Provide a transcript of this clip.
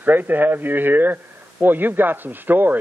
Great to have you here. Well, you've got some stories.